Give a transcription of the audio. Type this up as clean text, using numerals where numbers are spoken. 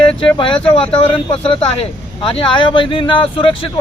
जे भयाचं वातावरण पसरत आहे आणि आया बहिणींना सुरक्षित.